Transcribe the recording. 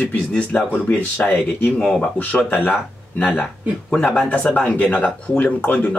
Ibhizinisi lakho libuye lishayeke ingoba ushoda la nala. Kunabantu asebangenwa kakhulu emqondweni.